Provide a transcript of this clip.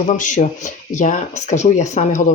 Вам, що я скажу, я саме головне.